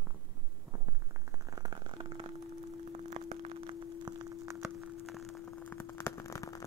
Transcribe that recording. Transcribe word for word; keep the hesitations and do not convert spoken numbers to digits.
(no speech)